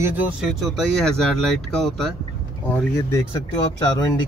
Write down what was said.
ये जो स्विच होता है ये हैजार्ड लाइट का होता है और ये देख सकते हो आप चारों।